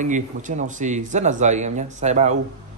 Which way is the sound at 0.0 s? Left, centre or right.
Right.